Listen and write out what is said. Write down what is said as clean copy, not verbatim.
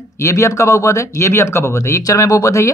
ये भी आपका बहुपद है, ये भी आपका बहुपद है, एक चर में बहुपद है ये।